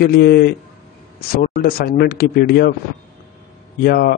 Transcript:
के लिए solved assignment की PDF या।